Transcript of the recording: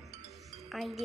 Idea.